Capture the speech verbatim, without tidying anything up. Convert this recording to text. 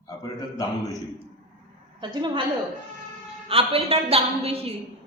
আপেলটার দাম বেশি। তার জন্য ভালো। আপেলটার দাম বেশি।